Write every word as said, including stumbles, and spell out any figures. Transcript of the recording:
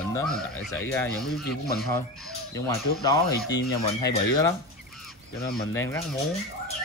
Đó hiện tại xảy ra những cái chú chim của mình thôi, nhưng mà trước đó thì chim nhà mình hay bị đó lắm, cho nên mình đang rất muốn.